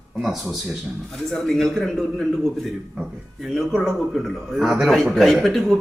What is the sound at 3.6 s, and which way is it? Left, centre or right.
A man's voice, centre.